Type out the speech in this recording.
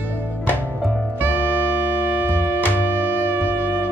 (no speech)